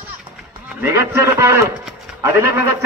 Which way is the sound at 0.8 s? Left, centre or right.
Right.